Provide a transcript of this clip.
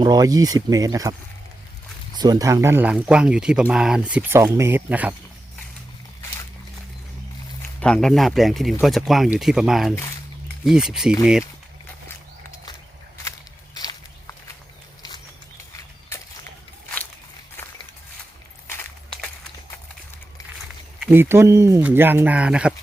220 เมตรนะครับ ส่วนทางด้านหลังกว้างอยู่ที่ประมาณ 12 เมตรนะครับ ทางด้านหน้าแปลงที่ดินก็จะกว้างอยู่ที่ประมาณ 24 เมตร มีต้นยางนานะครับ